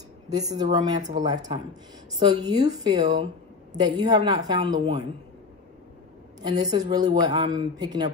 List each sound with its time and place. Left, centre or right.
0.3 s a man's voice: centre
6.4 s a man's voice: centre